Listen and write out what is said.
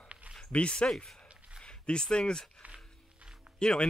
Be safe. These things, you know, in